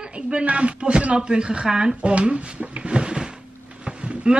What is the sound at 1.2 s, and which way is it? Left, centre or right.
Speech, right.